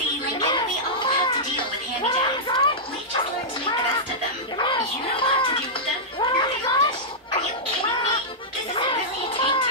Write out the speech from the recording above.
Lincoln, we all have to deal with hand-me-downs. We've just learned to make the best of them. You don't have to deal with them. You're the oldest. Are you kidding me? This isn't really a tank.